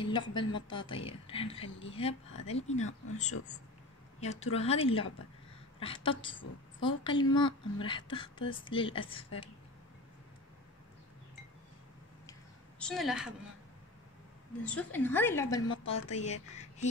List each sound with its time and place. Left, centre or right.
0.0 s a woman's voice: centre
4.2 s a woman's voice: centre
12.3 s a sound: centre
14.6 s a woman's voice: centre; by 16.9 s left